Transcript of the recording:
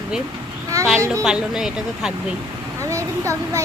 পারলো পারলো না, এটা তো থাকবেই। আমি একদিন টফি।